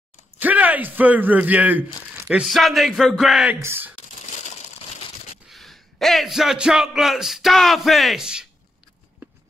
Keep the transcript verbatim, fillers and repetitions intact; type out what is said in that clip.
Today's food review is something from Greggs. It's a chocolate starfish.